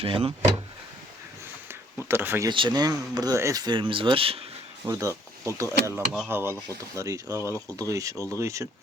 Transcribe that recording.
Bu tarafa geçelim. Burada el frenimiz var. Burada koltuk ayarlama, havalı koltukları, havalı koltuğu olduğu için.